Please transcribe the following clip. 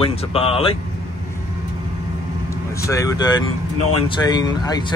Winter barley. You see we're doing 19, 18.